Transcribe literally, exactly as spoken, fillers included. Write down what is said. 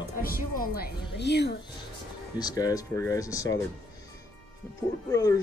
Oh, she won't let anybody out. These guys, poor guys, I saw their, their poor brothers.